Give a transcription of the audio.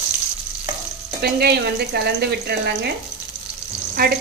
வெங்காயம் வந்து கலந்து விட்டுறலாங்க. அடுத்து.